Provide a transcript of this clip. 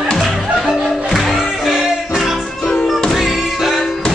He may not be that.